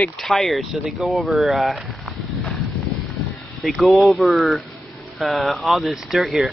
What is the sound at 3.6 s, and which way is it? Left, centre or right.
Speech, centre.